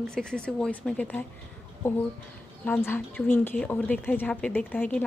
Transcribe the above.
Sexy सी voice में कहता है। और लांझा जो विंग है और देखता है जहाँ पे देखता है कि।